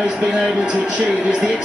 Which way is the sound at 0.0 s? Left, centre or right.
Right.